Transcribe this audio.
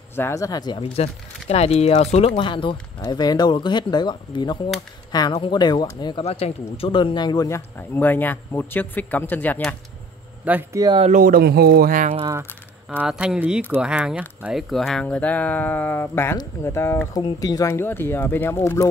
Giá rất là rẻ bình dân. Cái này thì số lượng có hạn thôi. Đấy, về đến đâu là cứ hết đấy các bạn, vì nó không có hàng, nó không có đều ạ, nên các bác tranh thủ chốt đơn nhanh luôn nhá. Đấy, 10.000 một chiếc phích cắm chân dẹt nha. Đây, cái lô đồng hồ hàng thanh lý cửa hàng nhá. Đấy, cửa hàng người ta bán, người ta không kinh doanh nữa thì bên em ôm lô.